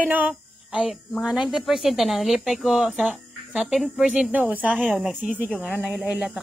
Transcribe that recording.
No, ay mga 90% na nalipay ko sa 10% no usahay oh, nagsisi ko nga naila-ila ta.